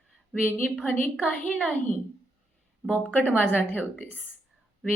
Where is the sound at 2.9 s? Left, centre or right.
Left.